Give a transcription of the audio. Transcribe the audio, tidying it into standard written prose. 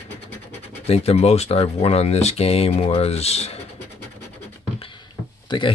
I think the most I've won on this game was, I think I